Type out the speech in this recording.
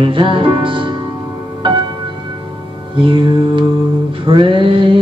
That you pray.